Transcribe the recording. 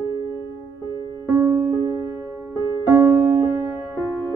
(no speech)